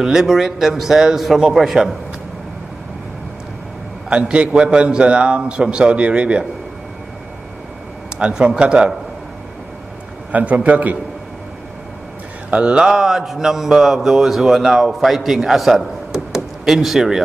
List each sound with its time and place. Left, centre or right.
0.0 s a man's voice: centre
4.1 s a man's voice: centre
8.2 s a man's voice: centre
10.3 s a man's voice: right
12.4 s a man's voice: centre